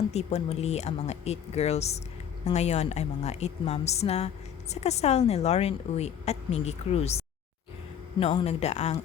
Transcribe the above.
Tipon muli ang mga It Girls na ngayon ay mga It Moms na sa kasal ni Lauren Uy at Miggy Cruz. Noong nagdaang